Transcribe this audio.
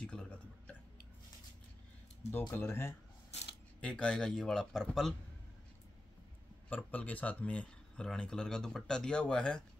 Colour का दुपट्टा है। दो कलर हैं, एक आएगा ये वाला पर्पल, पर्पल के साथ में रानी कलर का दुपट्टा दिया हुआ है।